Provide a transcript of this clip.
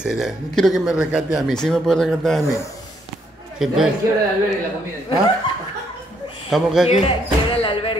No quiero que me rescate a mí, sí me puede rescatar a mí. Quiebra el albergue la comida. ¿Ah? ¿Estamos aquí? Quiebra el albergue.